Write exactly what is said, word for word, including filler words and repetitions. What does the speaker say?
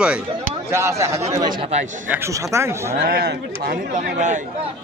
ভাই? যা আছে হাজিরে ভাই সাতাইশ। একশো সাতাইশ? হ্যাঁ, পানির দামে ভাই।